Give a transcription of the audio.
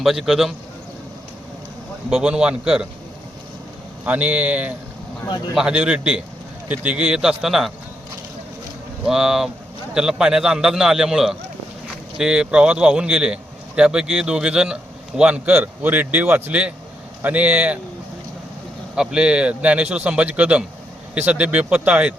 संभाजी कदम, बबन वानकर आणि महादेव रेड्डी हे तिघे येत असताना त्यांना पाण्याचा अंदाज न आल्यामुळं ते प्रवाहात वाहून गेले. त्यापैकी दोघेजण वानकर व रेड्डी वाचले आणि आपले ज्ञानेश्वर संभाजी कदम हे सध्या बेपत्ता आहेत.